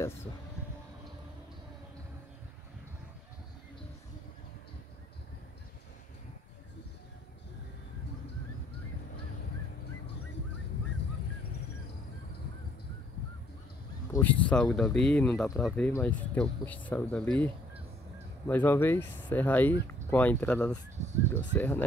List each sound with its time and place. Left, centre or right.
14.1 s speech: centre
18.5 s speech: centre
21.0 s a sound: right
21.5 s speech: centre